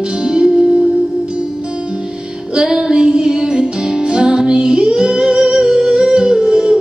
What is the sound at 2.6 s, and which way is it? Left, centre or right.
Music, centre.